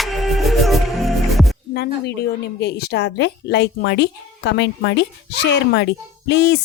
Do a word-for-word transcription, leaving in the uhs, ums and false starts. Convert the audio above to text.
ನನ್ನ ವಿಡಿಯೋ ನಿಮಗೆ ಇಷ್ಟ ಆದರೆ ಲೈಕ್ ಮಾಡಿ, ಕಮೆಂಟ್ ಮಾಡಿ, ಶೇರ್ ಮಾಡಿ ಪ್ಲೀಸ್.